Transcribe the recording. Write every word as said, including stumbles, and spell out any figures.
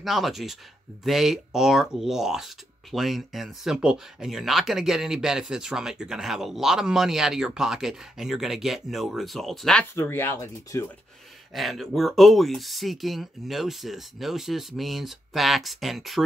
Technologies, they are lost, plain and simple, and you're not gonna get any benefits from it. You're gonna have a lot of money out of your pocket, and you're gonna get no results. That's the reality to it. And we're always seeking gnosis. Gnosis means facts and truth.